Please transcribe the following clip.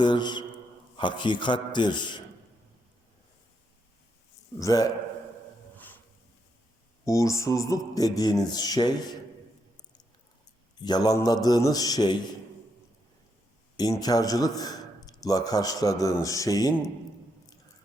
Hakikattir. Ve uğursuzluk dediğiniz şey, yalanladığınız şey, inkarcılıkla karşıladığınız şeyin